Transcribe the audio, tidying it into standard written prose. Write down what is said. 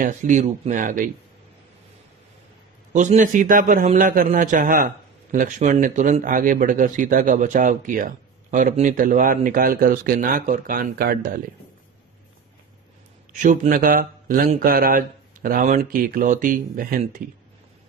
असली रूप में आ गई। उसने सीता पर हमला करना चाहा। लक्ष्मण ने तुरंत आगे बढ़कर सीता का बचाव किया और अपनी तलवार निकालकर उसके नाक और कान काट डाले। शूर्पणखा लंका राज रावण की इकलौती बहन थी।